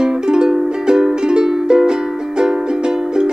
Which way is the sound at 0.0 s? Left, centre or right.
Centre.